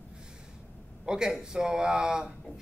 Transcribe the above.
Okay, so.